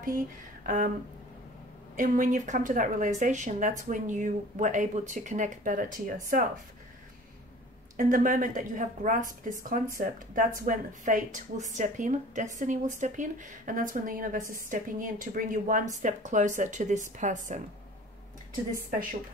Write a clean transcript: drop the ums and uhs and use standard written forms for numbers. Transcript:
And when you've come to that realization, that's when you were able to connect better to yourself. And the moment that you have grasped this concept, that's when fate will step in, destiny will step in, and that's when the universe is stepping in to bring you one step closer to this person, to this special